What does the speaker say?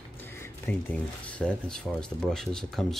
Painting set as far as the brushes. It comes